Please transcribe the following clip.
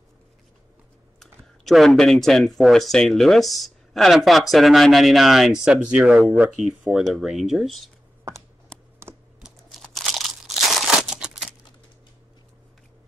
Jordan Binnington for St. Louis. Adam Fox at a 999 Sub-Zero rookie for the Rangers.